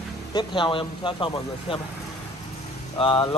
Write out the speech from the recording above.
Tiếp theo em sẽ cho mọi người xem.